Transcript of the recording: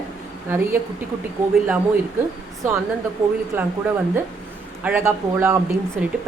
நிறைய குட்டி குட்டி கோவில்லாமும் இருக்குது. ஸோ அந்தந்த கோவிலுக்கெலாம் கூட வந்து அழகாக போகலாம் அப்படின்னு சொல்லிட்டு.